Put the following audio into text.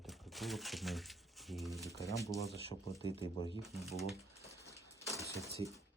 Притулок, щоб ми і лікарям було за що платити, і боргів не було. Всі ці.